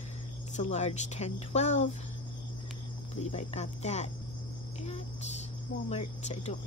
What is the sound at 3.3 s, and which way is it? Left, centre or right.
Speech, left.